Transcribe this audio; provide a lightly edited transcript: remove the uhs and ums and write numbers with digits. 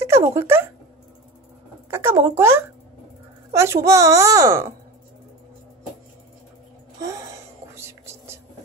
까까 먹을까? 까까 먹을 거야? 아, 줘봐. 아, 고집 진짜.